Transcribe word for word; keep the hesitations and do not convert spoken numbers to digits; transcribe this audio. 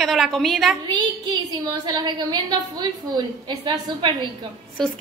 Quedó la comida? Riquísimo, se los recomiendo full full. Está súper rico. Suscríbete.